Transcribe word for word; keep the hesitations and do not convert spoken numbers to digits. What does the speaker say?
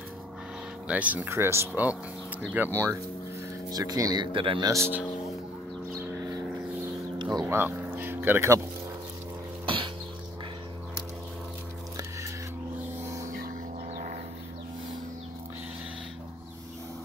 Nice and crisp. Oh, we've got more zucchini that I missed. Oh, wow. Got a couple.